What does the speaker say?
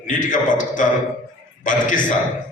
నీట్గా బతుకుతారు, బతికిస్తారు.